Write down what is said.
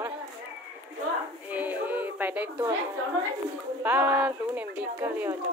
Ê bài đây tua ba lú niềm bị cơ liều.